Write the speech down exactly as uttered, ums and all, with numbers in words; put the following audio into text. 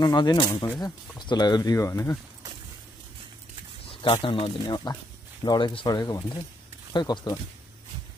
नदिनु भन्नुहुँदैछ, कस्तो लाग्यो बिगो भनेको, काट्न नदिने होला, लडेको सडेको भन्थ्यो, खै कस्तो भन्ने।